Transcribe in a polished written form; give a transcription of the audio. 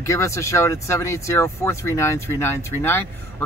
Give us a shout at 780-439-3939 or